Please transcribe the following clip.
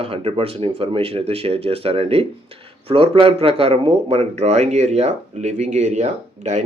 100% information అయితే share చేస్తారండి. Floor plan ప్రకారము మనకు drawing area, living area, dining.